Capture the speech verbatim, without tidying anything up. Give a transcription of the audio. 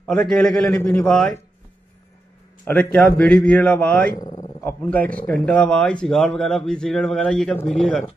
अरे केले केले नहीं पीनी भाई। अरे क्या बीड़ी पी रहा भाई, अपन का एक स्टैंडर्ड है भाई, सिगार वगैरह पी, सिगरेट वगैरह, ये क्या बीड़ी है?